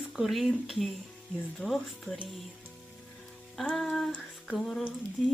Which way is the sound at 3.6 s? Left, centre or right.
Centre.